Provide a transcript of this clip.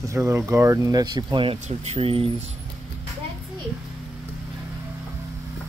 This is her little garden that she plants her trees. Betsy.